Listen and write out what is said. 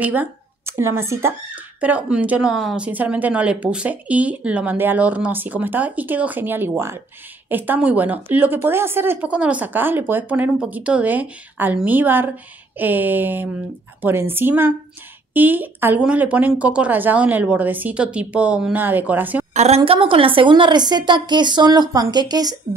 Arriba en la masita, pero yo no, sinceramente no le puse y lo mandé al horno así como estaba y quedó genial igual. Está muy bueno. Lo que podés hacer después cuando lo sacás, le podés poner un poquito de almíbar por encima y algunos le ponen coco rallado en el bordecito, tipo una decoración. Arrancamos con la segunda receta, que son los panqueques.